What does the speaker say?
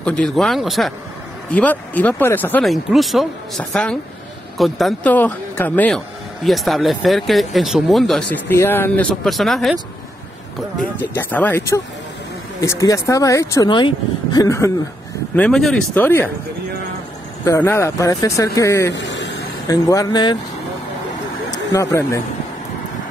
Con James Wan, o sea, iba por esa zona. Incluso Shazam, con tanto cameo y establecer que en su mundo existían esos personajes, pues ya estaba hecho. Es que ya estaba hecho, no hay mayor historia. Pero nada, parece ser que en Warner no aprenden.